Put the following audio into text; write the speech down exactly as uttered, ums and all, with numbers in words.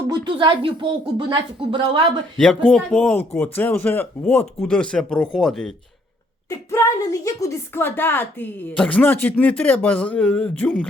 Би ту задню полку би нафіг убрала би. Яку Поставила- полку? Це вже от куди все проходить. Так правильно, не є куди складати. Так значить, не треба е, джунглі.